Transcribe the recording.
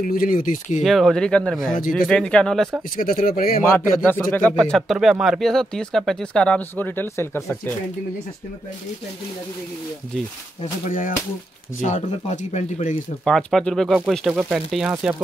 Loose नहीं होती इसकी। ये होजरी के अंदर में है। हाँ जी, रेंज क्या आने वाला है इसका? इसका 10 रुपये पड़ेगा, मात्र 10 रुपए का, 75 रुपये MRP है सर। 30 का 35 का आराम से इसको रिटेल सेल कर सकते हैं। पैंटी मिल जाएगी सस्ते में, पैंटी मिल जाती है जी। ऐसे पड़ जाएगा आपको 60 रुपये 5 की पैंटी पड़ेगी सर। 5-5 रुपए को आपको इस टाइप का पैंटी यहाँ से आपको।